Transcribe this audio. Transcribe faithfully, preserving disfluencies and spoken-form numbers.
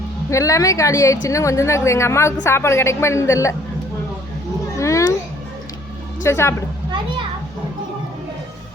எல்லாமே காலி ஆயிடுச்சு. இன்னும் கொஞ்சம் தான் இருக்குது. எங்கள் அம்மாவுக்கு சாப்பாடு கிடைக்குமா என்னன்னு தெரியல. ம், சரி, சாப்பிடு.